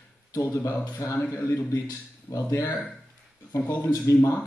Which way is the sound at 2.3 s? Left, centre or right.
Left.